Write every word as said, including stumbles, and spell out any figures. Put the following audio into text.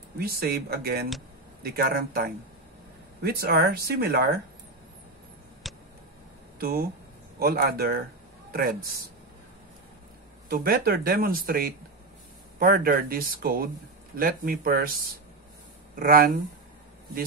We save again the current time, which are similar to all other threads. To better demonstrate further this code, let me first run this.